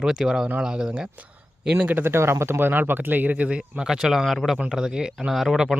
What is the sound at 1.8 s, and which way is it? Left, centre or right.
Speech, right.